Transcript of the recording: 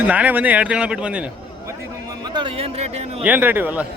ನಾನೇ ಬಂದೆ, 2 ತಿಂಗಳ ಬಿಟ್ಟು ಬಂದೀನಿ. ಏನು ರೇಟ್ ಇವೆಲ್ಲ?